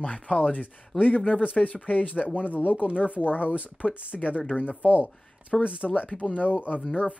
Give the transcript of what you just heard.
My apologies. League of Nerfers Facebook page that one of the local Nerf War hosts puts together during the fall. Its purpose is to let people know of Nerf